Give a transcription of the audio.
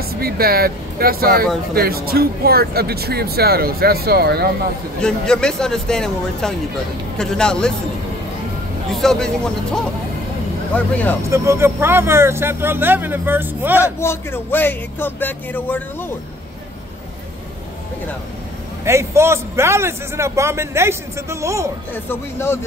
To be bad. That's why there's two parts of the Tree of Shadows. That's all. And I'm not today. You're misunderstanding what we're telling you, brother, because you're not listening. You're so busy wanting to talk. All right, bring it up. It's the book of Proverbs, chapter 11 and verse 1. Stop walking away and come back in the word of the Lord. Bring it out. A false balance is an abomination to the Lord. Yeah, so we know that.